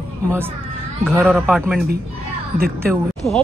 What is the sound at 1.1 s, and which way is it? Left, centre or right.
Speech, centre.